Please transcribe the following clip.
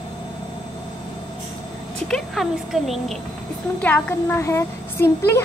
ठीक है, हम इसको लेंगे। इसमें क्या करना है, सिंपली।